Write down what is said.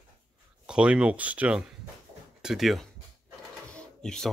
거위목 수전 드디어 입성.